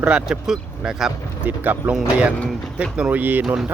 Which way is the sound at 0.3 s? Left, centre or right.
Centre.